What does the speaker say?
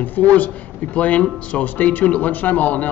And 4s be playing, so stay tuned at lunchtime. I'll announce.